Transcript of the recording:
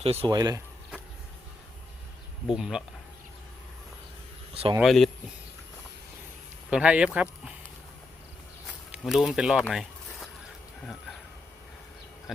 สวยๆเลย บุ่มแล้ว200 ลิตร เฟืองท้าย F ครับ ไม่รู้มันเป็นรอบไหน